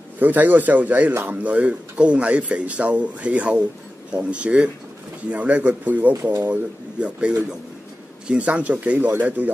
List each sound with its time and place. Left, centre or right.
0.2 s speech: right